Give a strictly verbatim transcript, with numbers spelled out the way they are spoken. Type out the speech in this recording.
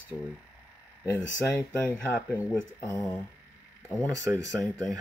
Story. And the same thing happened with, uh, I wanna say the same thing.